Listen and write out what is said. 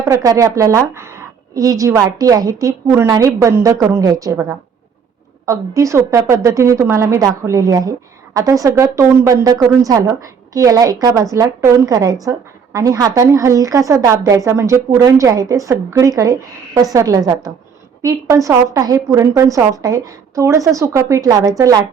प्रकारे आपल्याला ही जी वाटी आहे ती पुरणाने बंद करून घ्यायची आहे. बघा, अगदी सोप्या पद्धतीने तुम्हाला मी दाखवलेली आहे. आता सगळं तोंड बंद करून झालं की याला एका बाजूला टर्न करायचं आणि हाताने हलकासा दाब द्यायचा, म्हणजे पुरण जे आहे ते सगळीकडे पसरलं जातं. पीठ पण सॉफ्ट आहे, पुरण पण सॉफ्ट आहे. थोडंसं सुकं पीठ लावायचं. लाट.